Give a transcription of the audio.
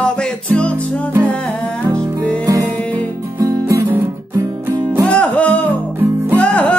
কবে জোছনা আসবে?